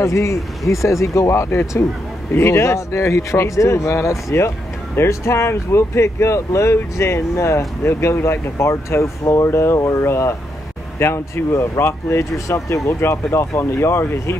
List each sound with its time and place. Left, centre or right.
0.0 s speech: left